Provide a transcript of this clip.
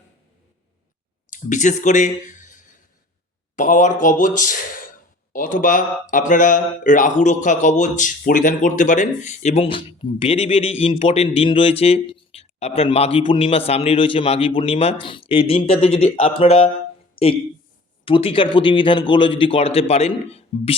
বিশেষ করে পাওয়ার কবচ অথবা আপনারা রাহু রক্ষা কবচ পরিধান করতে পারেন। এবং very very important দিন রয়েছে আপনার মাঘী পূর্ণিমা, সামনেই রয়েছে মাঘী পূর্ণিমা। এই দিনটাতে যদি আপনারা এই প্রতিকার প্রতিবিধানগুলো যদি করাতে পারেন।